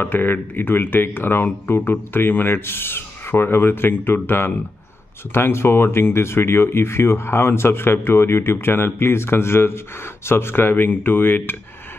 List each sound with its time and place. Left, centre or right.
0.0 s speech: left